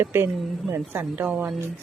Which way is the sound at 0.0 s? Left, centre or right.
Right.